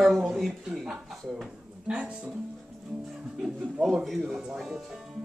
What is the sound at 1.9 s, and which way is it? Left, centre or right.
Speech, right.